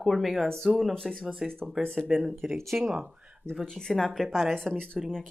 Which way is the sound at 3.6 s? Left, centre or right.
Centre.